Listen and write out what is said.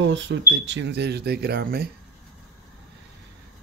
250 de grame.